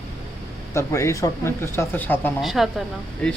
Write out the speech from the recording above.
তারপর এই শর্ট নেকলেসটা আছে 7 আনা। 7 আনা। এই।